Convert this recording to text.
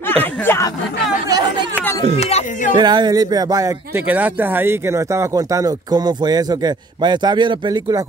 Ya, no, me quita la inspiración. Mira, Felipe, vaya, te quedaste ahí que nos estabas contando cómo fue eso, que vaya, estaba viendo películas.